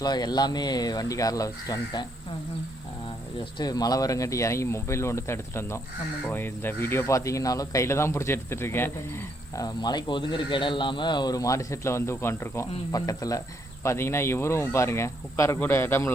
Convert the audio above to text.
எல்லாமே வண்டி காரில் வச்சுட்டு வந்துட்டேன். ஜஸ்ட்டு மழை வரங்காட்டி இறங்கி மொபைல் ஒன்று தான் எடுத்துகிட்டு வந்தோம். இப்போ இந்த வீடியோ பார்த்தீங்கன்னாலும் கையில் தான் பிடிச்சி எடுத்துகிட்டு இருக்கேன். மலைக்கு ஒதுங்குறதுக்கு இடம் இல்லாமல் ஒரு மாடு செட்டில் வந்து உட்காந்துருக்கோம். பக்கத்தில் பார்த்தீங்கன்னா இவரும் பாருங்கள், உட்காரக்கூட இடம்.